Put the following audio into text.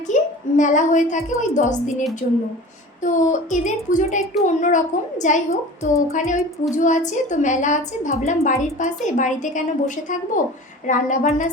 কি মেলা হয়ে থাকে ওই 10 দিনের জন্য। তো এদের পুজোটা একটু অন্যরকম, যাই হোক। তো ওখানে ওই পুজো আছে, তো মেলা আছে। ভাবলাম বাড়ির পাশে, বাড়িতে কেন বসে থাকবো, রান্নাবান্না।